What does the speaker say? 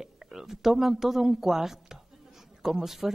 Toman todo un cuarto, como si fuera.